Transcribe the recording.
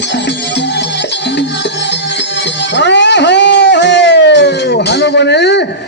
हो, हो, हो। हनु कोनी?